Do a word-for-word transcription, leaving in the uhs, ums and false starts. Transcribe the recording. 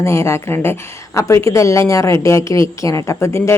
നേരാക്കുന്നുണ്ട്. അപ്പോഴേക്കും ഇതെല്ലാം ഞാൻ റെഡിയാക്കി വെക്കുകയാണ് കേട്ടോ. അപ്പോൾ ഇതിന്റെ.